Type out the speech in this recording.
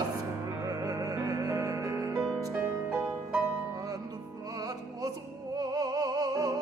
And that was why.